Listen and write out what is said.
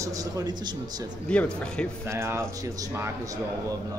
Dat ze er gewoon niet tussen moeten zetten. Die hebben het vergif. Nou ja, op zich, de smaak is wel belangrijk.